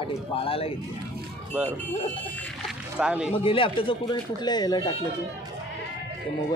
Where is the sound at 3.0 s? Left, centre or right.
Centre.